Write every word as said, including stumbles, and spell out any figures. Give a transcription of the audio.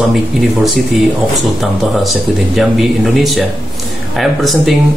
Islamic University of Sultan Toha Saifuddin Jambi, Indonesia. I am presenting.